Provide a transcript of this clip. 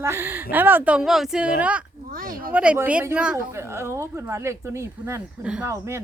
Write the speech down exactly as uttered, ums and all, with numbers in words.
ให้เว้าตรงเว้าชื่อเนาะ บ่ได้ปิดเนาะ เออเพิ่นว่าเลขตัวนี้ผู้นั้นเพิ่นเว้าแม่น